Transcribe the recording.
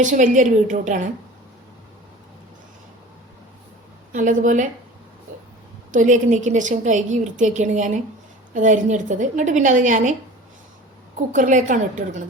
അത്യാവശ്യം വലിയൊരു ബീട്രൂട്ടാണ്. നല്ലതുപോലെ തൊലിയൊക്കെ നീക്കിയതിന് ശേഷം കഴുകി വൃത്തിയാക്കിയാണ് ഞാൻ അത് അരിഞ്ഞെടുത്തത്. എന്നിട്ട് പിന്നെ അത് ഞാൻ കുക്കറിലേക്കാണ് ഇട്ട് കൊടുക്കുന്നത്.